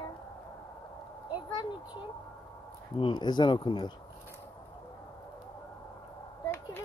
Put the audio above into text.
Ezan için. Ezan okunuyor. Dökülüp.